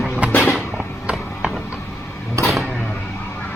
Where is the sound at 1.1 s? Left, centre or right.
Centre.